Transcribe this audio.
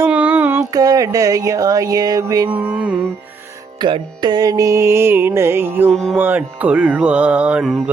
கடையாயவென் கட்டனேனையும் ஆட்கொள்வான்.